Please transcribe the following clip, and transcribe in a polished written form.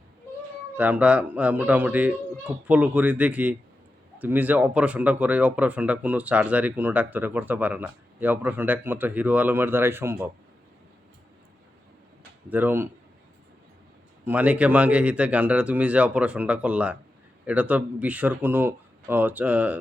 তা আমরা মোটামুটি খুব ফলো করে দেখি, তুমি যে অপারেশনটা করে, এই অপারেশনটা কোনো সার্জারি কোনো ডাক্তারে করতে পারে না। এই অপারেশনটা একমাত্র হিরো আলমের দ্বারাই সম্ভব। যেরকম মানিকে মাঙ্গে হিতে গানটারে তুমি যে অপারেশনটা করলা, এটা তো বিশ্বর কোনো।